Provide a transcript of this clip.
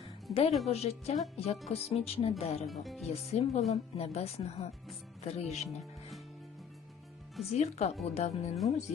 Дерево життя, як космічне дерево, є символом небесного стрижня. Зірка у давнину.